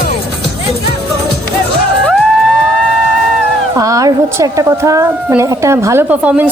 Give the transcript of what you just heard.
আর হচ্ছে একটা কথা, মানে একটা ভালো পারফরমেন্স।